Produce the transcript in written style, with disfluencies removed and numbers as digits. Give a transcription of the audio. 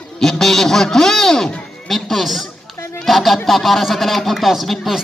Imbili for 3. Mintis. Gaganta para sa 2 puntos. Mintis.